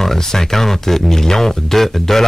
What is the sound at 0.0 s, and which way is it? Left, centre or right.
Speech, centre.